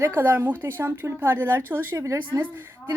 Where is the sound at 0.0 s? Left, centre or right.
Right.